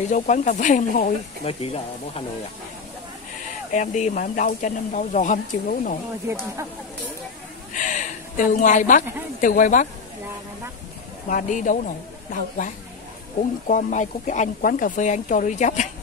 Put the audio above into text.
Vô quán cà phê em ngồi. Mà chị là ở Hà Nội à? Em đi mà em đau chân, em đau giò, em chịu đâu nổi. Từ ngoài Bắc, từ ngoài Bắc mà đi đâu nổi, đau quá. Cũng qua mai có cái anh quán cà phê anh cho đôi dép.